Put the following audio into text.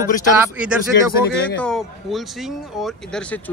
आप इधर से देखोगे तो फूल सिंह और इधर से।